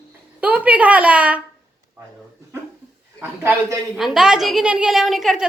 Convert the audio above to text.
टोपी घाला. आणि काय त्यांनी आणि दाजी गिन्यान गेल्यावर करतात.